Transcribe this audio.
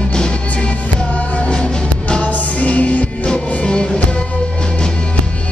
Too far, I've seen it all before.